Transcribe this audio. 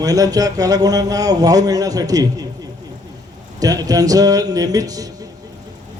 महिलांच्या कलागुणांना वाव मिळण्यासाठी त्यांचं नेहमीच.